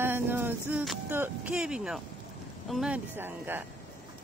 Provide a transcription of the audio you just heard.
ずっと警備のおまわりさんが。